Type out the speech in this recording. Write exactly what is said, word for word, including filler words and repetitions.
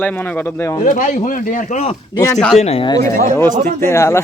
মনে করো যে ভাই হুন ডিয়ার কোনো অস্তিত্বই নাই, হ্যাঁ, হ্যাঁ, অস্তিত্বে হালা।